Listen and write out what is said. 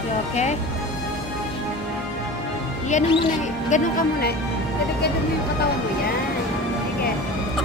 You okay? Yan mo muna, ganun ka muna. Ganun mo yung katawan mo. Yan. Sige.